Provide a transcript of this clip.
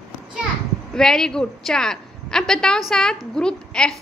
4। Very good, 4। अब बताओ साथ ग्रुप F।